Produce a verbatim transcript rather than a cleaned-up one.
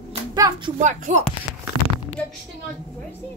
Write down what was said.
Back to my clutch. Next thing on, where's the